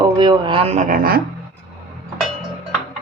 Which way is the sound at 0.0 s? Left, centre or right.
Centre.